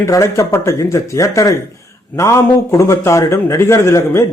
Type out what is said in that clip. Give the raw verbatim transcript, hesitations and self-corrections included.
என்றழைக்கப்பட்ட இந்த தியேட்டரை நாமு குடும்பத்தாரிடம் நடிகர் திலகமே.